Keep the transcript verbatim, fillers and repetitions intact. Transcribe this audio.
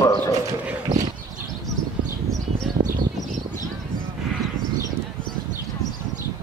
Closed.